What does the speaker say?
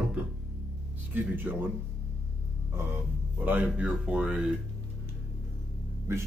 Excuse me, gentlemen, but I am here for a mission.